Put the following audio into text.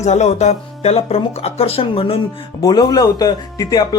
झाला होता, त्याला प्रमुख आकर्षण म्हणून बोलवलं होतं. तिथे आपला.